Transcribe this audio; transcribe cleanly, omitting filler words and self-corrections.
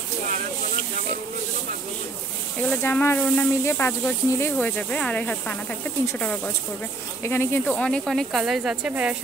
এগুলো জামা আর ওড়না মিলিয়ে 5 গজ নিলেই হয়ে যাবে। 2.5 হাত পানা থাকবে, 300 টাকা গজ পড়বে। এখানে কিন্তু অনেক অনেক কালার্স আছে ভাইয়ার।